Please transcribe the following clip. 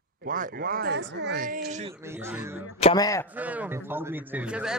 Why? Why? That's right. Shoot me too. Come here. They told me to. Because